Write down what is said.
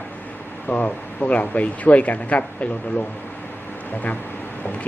ก็พวกเราไปช่วยกันนะครับ ไปรณรงค์ นะครับผมคิด